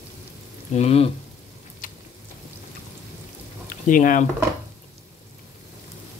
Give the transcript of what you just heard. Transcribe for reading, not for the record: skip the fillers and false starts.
ดีงาม